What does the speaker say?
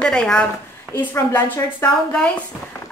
That I have is from Blanchardstown, guys.